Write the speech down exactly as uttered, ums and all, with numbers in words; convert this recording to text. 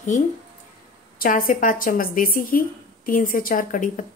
हींग, चार से पाँच चम्मच देसी घी, तीन से चार कड़ी पत्ते।